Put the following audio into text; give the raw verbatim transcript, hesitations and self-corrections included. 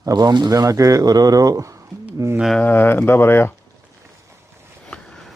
അപ്പം ഇത് കണക്ക് ഓരോരോ ഉം, ആ, എന്താ പറയുക.